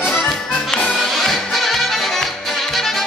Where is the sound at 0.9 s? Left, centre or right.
Centre.